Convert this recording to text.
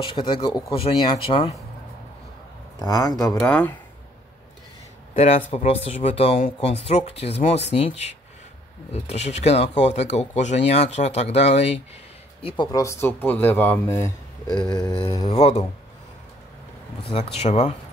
Troszkę tego ukorzeniacza. Tak, dobra. Teraz po prostu, żeby tą konstrukcję wzmocnić, troszeczkę naokoło tego ukorzeniacza, tak dalej. I po prostu podlewamy wodą. Bo to tak trzeba.